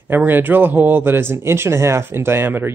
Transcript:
And we're going to drill a hole that is 1.5 inches in diameter.